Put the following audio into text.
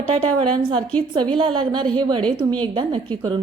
बटाट्या वड्यांसारखी चवीला लागणार हे वडे तुम्ही एकदा नक्की करून.